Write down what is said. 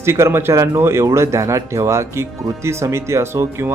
ST कर्मचाऱ्यांनो, एवढं ध्यानात ठेवा की कृती समिती असो किंवा